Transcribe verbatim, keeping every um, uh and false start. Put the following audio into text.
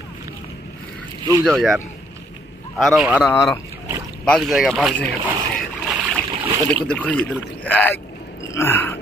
रुक जाओ यार, आ रहा हूँ आ रहा हूँ आ रहा हूँ, भाग जाएगा भाग जाएगा भाग जाएगा। देखो देखो देखो इधर।